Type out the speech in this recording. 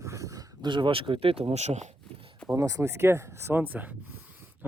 Дуже важко йти, тому що воно слизьке, сонце.